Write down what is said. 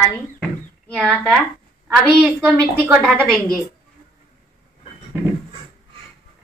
पानी यहाँ का। अभी इसको मिट्टी को ढक देंगे।